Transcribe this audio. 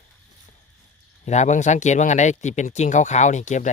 เวลาเบิ่งสังเกตว่าอันใดที่เป็นกิ่งขาวๆนี่เก็บได้